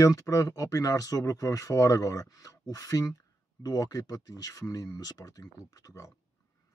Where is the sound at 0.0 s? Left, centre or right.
Left.